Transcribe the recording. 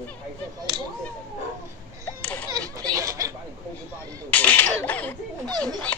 彩色高分在闪烁，把你抠在哪里？把你抠去巴黎都可以。